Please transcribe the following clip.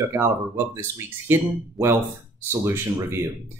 Chuck Oliver. Welcome to this week's Hidden Wealth Solution Review.